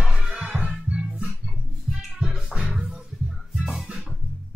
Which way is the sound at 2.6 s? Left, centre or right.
Right.